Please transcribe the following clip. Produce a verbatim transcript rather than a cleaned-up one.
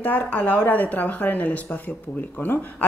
A la hora de trabajar en el espacio público, ¿no?